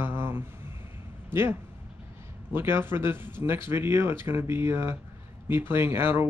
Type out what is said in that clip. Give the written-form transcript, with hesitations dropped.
Yeah. Look out for the next video. It's going to be me playing Outer